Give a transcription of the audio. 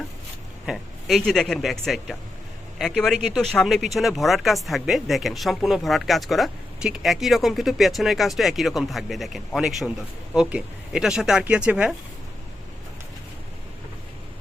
হ্যাঁ, এই যে দেখেন ব্যাক সাইডটা, একেবারে কিন্তু সামনে পিছনে ভরাট কাজ থাকবে। দেখেন সম্পূর্ণ ভরাট কাজ করা, ঠিক একই রকম কিন্তু পেছনের কাজটা একই রকম থাকবে। দেখেন অনেক সুন্দর। ওকে, এটার সাথে আর কি আছে ভাইয়া?